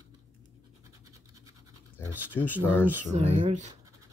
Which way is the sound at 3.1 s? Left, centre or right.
Right.